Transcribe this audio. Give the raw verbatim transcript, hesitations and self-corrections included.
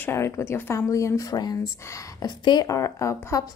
Share it with your family and friends. If they are a pup